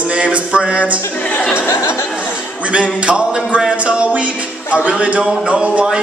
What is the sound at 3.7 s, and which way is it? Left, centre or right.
Music, right.